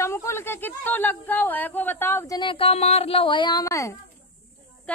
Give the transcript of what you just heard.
चमकुल के कित्तो लग गओ है को बताओ, जने का मार लो है आमे।